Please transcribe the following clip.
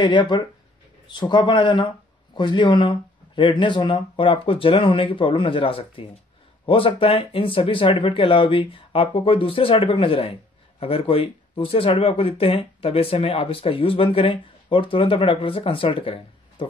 Area पर सूखापन आ जाना, खुजली होना, रेडनेस होना और आपको जलन होने की प्रॉब्लम नजर आ सकती है। हो सकता है इन सभी साइड इफेक्ट के अलावा भी आपको कोई दूसरे साइड इफेक्ट नजर आए। अगर कोई दूसरे साइड इफेक्ट आपको दिखते हैं तब ऐसे में आप इसका यूज बंद करें और तुरंत अपने डॉक्टर से कंसल्ट करें। तो।